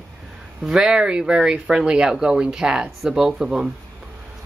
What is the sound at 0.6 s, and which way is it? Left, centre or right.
Speech, centre.